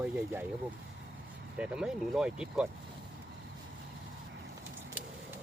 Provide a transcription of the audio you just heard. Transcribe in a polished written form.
ใหญ่ๆครับผม แต่ทำไมหนูน้อยติดก่อน